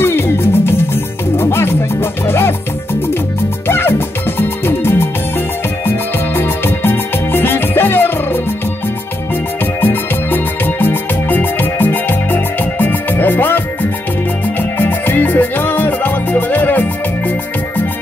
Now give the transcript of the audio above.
Jamás encontrarás. ¡Sí, señor! ¡Epa! Sí, señor, damas y caballeros.